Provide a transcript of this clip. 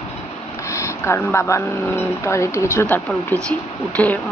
কারণ বাবান টয়লেটে গেছিলো, তারপর উঠেছি, উঠে।